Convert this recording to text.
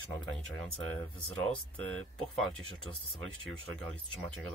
Ograniczające wzrost. Pochwalcie się, czy zastosowaliście już regalis, czy macie go.